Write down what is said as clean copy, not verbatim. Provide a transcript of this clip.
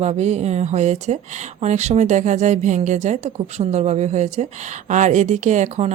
হয়েছে। অনেক সময় দেখা যায় ভেঙে যায়, তো খুব সুন্দরভাবে হয়েছে। আর এদিকে এখন।